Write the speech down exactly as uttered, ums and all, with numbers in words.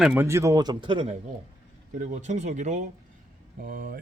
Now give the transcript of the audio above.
먼지도 좀 털어내고, 그리고 청소기로 어,